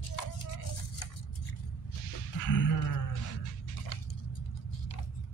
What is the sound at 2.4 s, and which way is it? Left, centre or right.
Music, left.